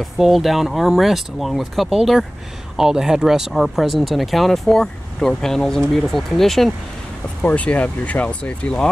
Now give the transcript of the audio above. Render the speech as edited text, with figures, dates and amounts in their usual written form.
A fold down armrest along with cup holder. All the headrests are present and accounted for. Door panels in beautiful condition. Of course, you have your child safety lock.